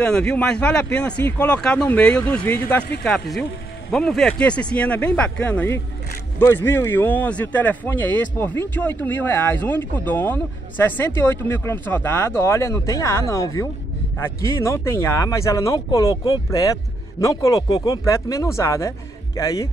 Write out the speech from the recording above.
Viu? Mas vale a pena sim colocar no meio dos vídeos das picapes, viu? Vamos ver aqui esse Siena bem bacana aí. 2011, o telefone é esse, por 28 mil reais. O único dono, 68 mil quilômetros rodados. Olha, não tem A não, viu? Aqui não tem A, mas ela não colocou completo, não colocou completo menos A, né? Que aí.